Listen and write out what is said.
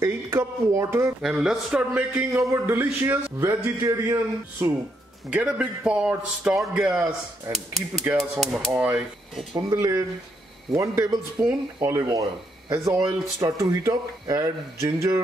8 cup water, and let's start making our delicious vegetarian soup. Get a big pot, start gas, and keep the gas on the high. Open the lid. 1 tablespoon olive oil. As the oil start to heat up, add ginger.